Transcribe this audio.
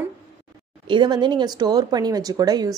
இதை வந்து நீங்கள் ஸ்டோர் பண்ணி வச்சு கூட யூஸ்